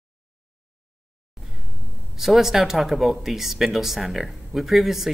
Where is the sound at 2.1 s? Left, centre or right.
Centre.